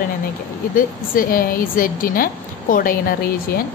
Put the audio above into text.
ഇത് ഇസെഡിനെ കോഡ് ചെയ്യുന്ന റീജിയൻ.